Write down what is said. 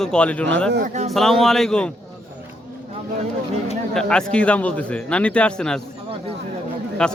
Quality ওনাদের। সালামু আলাইকুম। আজ কি দাম বলতেছে না নিতে আসছেন আজ? কাজ?